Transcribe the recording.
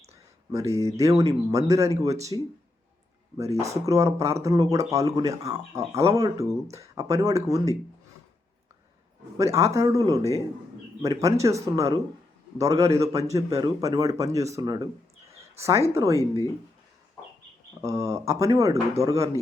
మరి దేవుని మందిరానికి వచ్చి మరి శుక్రవారం ప్రార్థనలో కూడా పాల్గొనే అలవాటు ఆ పనివాడికి ఉంది. మరి ఆ తరుణంలోనే మరి పని చేస్తున్నారు. దొరగారు ఏదో పని చెప్పారు, పనివాడు పని చేస్తున్నాడు. సాయంత్రం అయింది. ఆ పనివాడు దొరగారిని